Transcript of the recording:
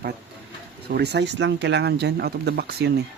So resize lang kailangan dyan, out of the box yun eh.